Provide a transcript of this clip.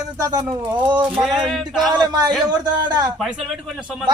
తాత నువ్వు? ఓ, మన ఇంటికి కావాలి, మా అయ్య కొడతాడా? పైసలు పెట్టుకోలే సొమ్ము.